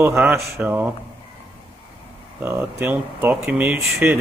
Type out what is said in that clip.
Borracha, ó. Ela tem um toque meio diferente.